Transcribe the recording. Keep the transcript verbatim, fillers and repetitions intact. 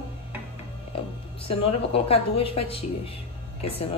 Eu, cenoura eu vou colocar duas fatias, porque a cenoura